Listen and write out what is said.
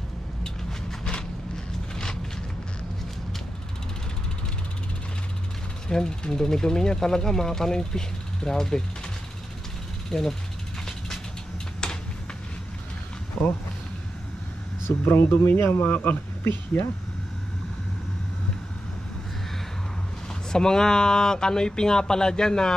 Yan, ang dumi-dumi niya talaga mga kanoypi. Grabe. Yan o. Oh. Sobrang dumi niya mga kanoypi. Yan. Sa mga kanoypi nga pala dyan na